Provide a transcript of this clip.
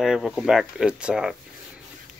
Hey, welcome back. It's